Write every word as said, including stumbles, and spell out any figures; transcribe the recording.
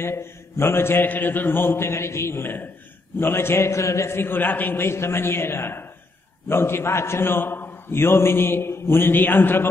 Non la cercano sul monte Garizim, non la cercano raffigurata in questa maniera. Non si facciano gli uomini un'idea.